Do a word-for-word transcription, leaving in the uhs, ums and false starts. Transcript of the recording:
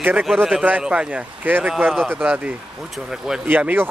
¿Qué recuerdo te trae España? ¿Qué recuerdos te trae a ti? Muchos recuerdos. Y amigos.